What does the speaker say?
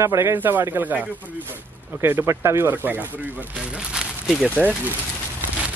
पड़ेगा इन sub article का। दुपट्टे के ऊपर भी वर्क, ओके, दुपट्टा भी वर्क वाला। दुपट्टे के ऊपर भी वर्क आएगा। ठीक है सर। ये।